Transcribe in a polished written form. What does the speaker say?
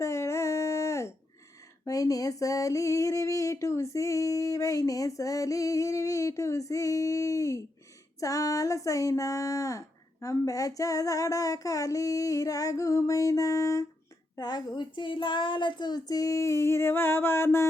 तळ. वैनेसली हिरवी ठुसी, वैनेसली हिरवी ठुसी, चाल सैना आंब्याच्या झाडाखाली राघू मैना, राघूची लाल चुची हिरवा बाणा.